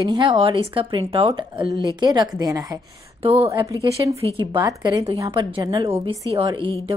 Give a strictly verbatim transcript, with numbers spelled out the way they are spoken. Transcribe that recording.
है और इसका प्रिंट आउट लेके रख देना है। तो एप्लीकेशन फ़ी की बात करें तो यहाँ पर general, O B C और ई।